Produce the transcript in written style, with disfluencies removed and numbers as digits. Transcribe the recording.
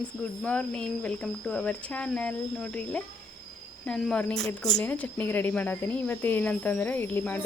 Good morning, welcome to our channel. ನೋಡ್ರಿ, ಇಲ್ಲೇ ನಾನು ಮಾರ್ನಿಂಗ್ ಎದ್ದು ಕೂಡಲೇ ಚಟ್ನಿಗೆ ರೆಡಿ ಮಾಡತ್ತೀನಿ. ಇವತ್ತು ಏನಂತಂದ್ರೆ ಇಡ್ಲಿ.